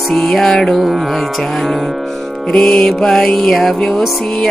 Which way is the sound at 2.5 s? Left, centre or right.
Left.